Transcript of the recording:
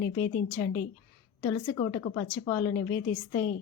నివేదించండి. తులసి కోటకు పచ్చిపాలు నివేదిస్తే.